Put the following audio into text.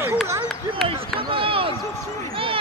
Boys, come on!